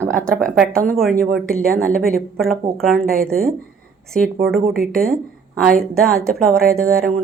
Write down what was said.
അത്ര പെട്ടെന്ന് കൊഴിഞ്ഞു പോയിട്ടില്ല. നല്ല വലിപ്പമുള്ള പൂക്കളാണ് ഉണ്ടായത്. സീഡ് ബോർഡ് കൂട്ടിയിട്ട് ഇത് ആദ്യത്തെ ഫ്ലവർ ആയത് കാരണം.